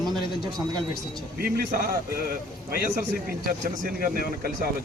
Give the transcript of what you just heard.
సంబంధం లేదని చెప్పి సంతకాలు పెట్టి ఇచ్చారు. భీమిలి వైఎస్ఆర్సీపీ ఇన్ఛార్జ్ చిన్నసేని గారిని ఏమైనా కలిసి ఆలోచించారు?